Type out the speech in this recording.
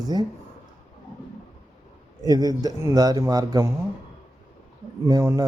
ఇది దారి మార్గము. మేమున్న.